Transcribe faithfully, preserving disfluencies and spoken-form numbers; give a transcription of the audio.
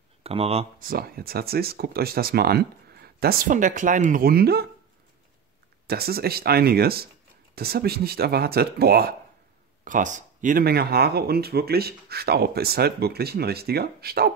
Kamera. So, jetzt hat sie's. Guckt euch das mal an. Das von der kleinen Runde, das ist echt einiges. Das habe ich nicht erwartet. Boah, krass. Jede Menge Haare und wirklich Staub. Ist halt wirklich ein richtiger Staub.